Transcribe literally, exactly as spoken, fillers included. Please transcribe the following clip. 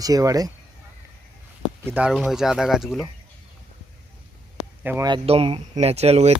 এবারে কি দারুণ হয়েছে আদা গাছগুলো, এবং একদম ন্যাচারাল ওয়ে।